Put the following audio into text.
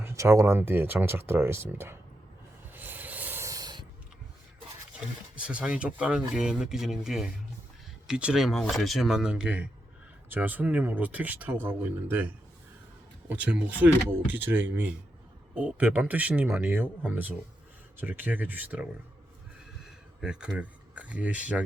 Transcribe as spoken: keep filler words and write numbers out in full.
자고 난 뒤에 장착 들어가겠습니다. 참 세상이 좁다는 게 느껴지는 게 기치레임하고 제 처음 만난 게 제가 손님으로 택시 타고 가고 있는데 어, 제 목소리를 보고 기치레임이 어? 별밤 택시님 아니에요? 하면서 저를 기억해 주시더라고요. 예, 그, 그게 시작.